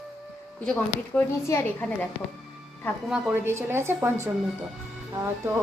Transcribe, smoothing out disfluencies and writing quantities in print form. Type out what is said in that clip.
পুজো complete করে নিয়েছি। আর এখানে দেখো ঠাকুমা করে দিয়ে চলে গেছে পঞ্চামৃত। তো।